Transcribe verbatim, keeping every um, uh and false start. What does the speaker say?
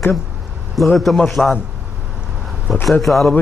لغاية ما اطلع أنا. فطلعت العربية.